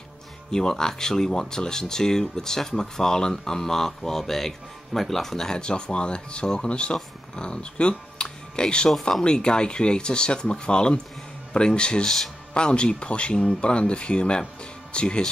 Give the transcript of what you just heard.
You will actually want to listen to, with Seth MacFarlane and Mark Wahlberg. You might be laughing their heads off while they're talking and stuff. And it's cool. Okay, so Family Guy creator Seth MacFarlane brings his boundary-pushing brand of humour to his